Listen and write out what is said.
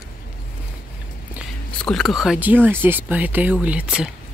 Сколько ходила здесь по этой улице.